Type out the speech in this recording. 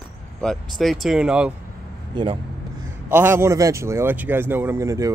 But stay tuned. I'll have one eventually. I'll let you guys know what I'm going to do.